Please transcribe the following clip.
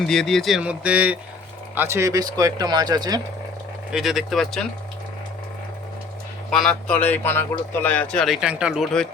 দিয়ে দিয়েছি। এর মধ্যে আছে বেশ কয়েকটা মাছ আছে, এই যে দেখতে পাচ্ছেন পানার তলায়, এই পানাগুলোর তলায় আছে। আর এই ট্যাঙ্কটা লোড হয়ে।